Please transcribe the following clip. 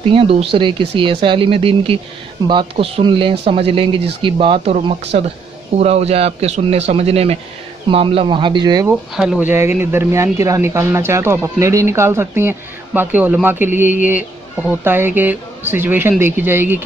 हैं। दूसरे किसी ऐसे आलिम दीन की बात को सुन लें, समझ लेंगे, जिसकी बात और मकसद पूरा हो जाए आपके सुनने समझने में, मामला वहाँ भी जो है वो हल हो जाएगा। नहीं दरमियान की राह निकालना चाहे तो आप अपने लिए निकाल सकती हैं। बाकी उलमा के लिए ये होता है कि सिचुएशन देखी जाएगी।